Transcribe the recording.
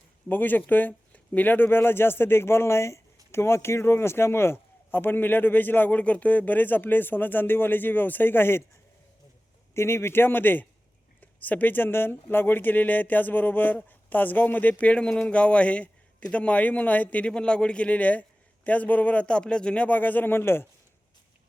बघू शकतोय, मिल्या डोब्याला जास्त देखभाल नाही किंवा कीड रोग नसल्यामुळं आपण मिल्या डोब्याची लागवड करतो आहे. बरेच आपले सोना चांदीवाले जे व्यावसायिक आहेत, त्यांनी विट्यामध्ये सफेद चंदन लागवड केलेली आहे. त्याचबरोबर तासगावमध्ये पेड म्हणून गाव आहे, तिथं माळी म्हणून आहे, त्यांनी पण लागवड केलेली आहे. त्याचबरोबर आता आपल्या जुन्या बागा जर म्हटलं.